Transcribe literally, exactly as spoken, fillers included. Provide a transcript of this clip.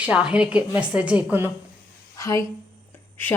ഷാഹിനയ്ക്ക് message അയക്കുന്നു. Hi.